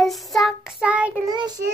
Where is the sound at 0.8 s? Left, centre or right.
Centre.